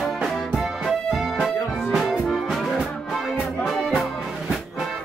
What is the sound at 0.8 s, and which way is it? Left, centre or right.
Music, centre.